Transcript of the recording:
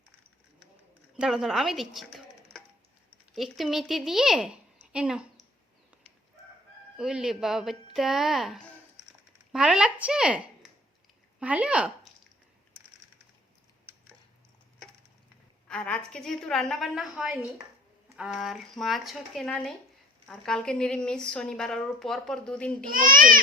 দাঁড়ো দাঁড়ো, আমি দিচ্ছি তো, একটু মেটে দিয়ে এ নাও। ওলে বাবাটা, ভালো লাগছে? ভালো। আর আজকে যেহেতু রান্না বান্না হয়নি, আর মাছও কেনা নেই, আর কালকে নিরামিষ শনিবার, আর ওর পর পর দুদিন ডিমও খেয়ে।